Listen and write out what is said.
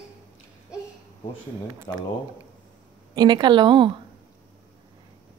Πώς είναι, καλό? Είναι καλό.